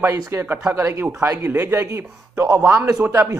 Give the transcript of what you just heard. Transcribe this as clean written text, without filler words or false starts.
भाई इसके इकट्ठा करेगी, उठाएगी, ले जाएगी। तो अवाम ने सोचा भी।